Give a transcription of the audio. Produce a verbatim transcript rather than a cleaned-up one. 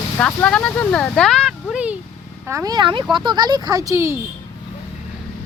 গাছ লাগানোর জন্য। দেখ বুড়ি, আমি আমি কত গালি খাইছি।